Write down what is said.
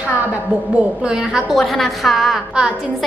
ทาแบบโบกๆเลยนะคะ ตัวธนาคาจินเซ